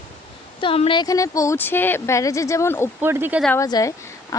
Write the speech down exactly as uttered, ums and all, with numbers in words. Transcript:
তো আমরা এখানে পৌঁছে ব্যারেজে যেমন ওপর দিকে যাওয়া যায়।